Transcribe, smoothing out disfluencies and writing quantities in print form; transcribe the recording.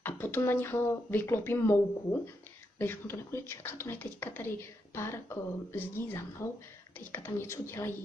A potom na něho vyklopím mouku, když on to nebude čekat, on je teďka tady pár zdí za mnou, teďka tam něco dělají.